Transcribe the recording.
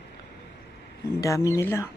Ang dami nila.